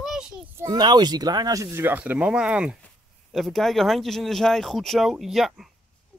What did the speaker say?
Nu is hij klaar. Nou is die klaar. Nou zitten ze weer achter de mama aan. Even kijken, handjes in de zij. Goed zo. Ja.